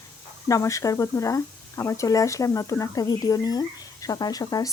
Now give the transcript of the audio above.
নমস্কার বন্ধুরা, আবার চলে আসলাম নতুন একটা ভিডিও নিয়ে। সকাল সকাল।